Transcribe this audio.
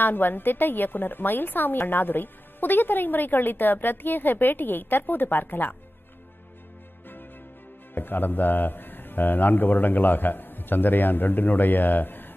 1 திட்ட இயக்குநர் மயில்சாமி அண்ணாதுரை புதிய தலைமுறைக்கு அளித்த பிரத்யேக பேட்டியை தற்போது பார்க்கலாம். கடந்த 4 வருடங்களாக சந்திரயான் 2னுடைய